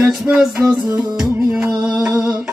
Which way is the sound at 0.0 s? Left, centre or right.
Centre.